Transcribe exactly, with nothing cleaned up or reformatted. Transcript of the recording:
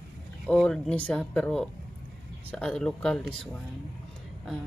Old ni sa pero sa uh, local this one. Uh,